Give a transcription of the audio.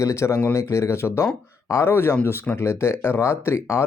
గెలిచే రంగుల్ని క్లియర్గా చూద్దాం. ఆరవ జాము చూసుకున్నట్లయితే రాత్రి 6.